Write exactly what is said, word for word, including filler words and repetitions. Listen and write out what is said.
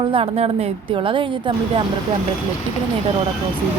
നമ്മൾ നടന്ന് നടന്ന് എത്തിയുള്ളൂ. അത് കഴിഞ്ഞിട്ട് നമ്മൾ അമ്പലപ്പുഴ അമ്പലത്തിലെത്തി. പിന്നെ നേരെ റോഡ് ക്രോസ് ചെയ്ത്.